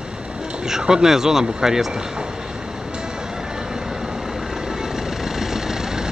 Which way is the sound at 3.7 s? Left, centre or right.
Right.